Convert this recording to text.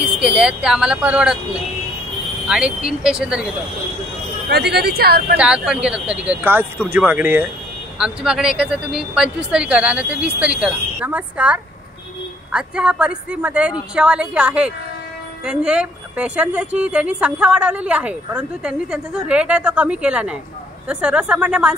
20 केले आहेत, ते आम्हाला परवडत नाही आणि 3 पेशंट तरी घेतात. कधी कधी 4 पण. 4 पण घेतात कधी कधी. काय तुमची मागणी आहे? आमची मागणी एकच आहे, तुम्ही 25 तरी करा नाही तर 20 तरी करा. नमस्कार. आजच्या ह्या परिस्थितीमध्ये रिक्षावाले जे आहेत त्यांचे पॅसेंजरची त्यांनी संख्या वाढवलेली आहे, परंतु त्यांनी त्यांचा जो रेट आहे तो कमी केला नाही. तर सर्वसामान्य माणसं.